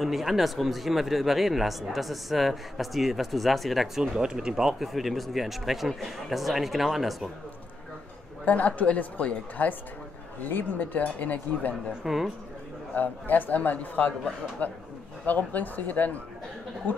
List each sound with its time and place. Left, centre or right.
0.0 s speech: centre
8.5 s a woman's voice: left
12.0 s speech: centre
12.9 s a woman's voice: left